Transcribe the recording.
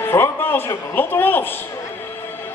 From Belgium, Lotte Wolfs.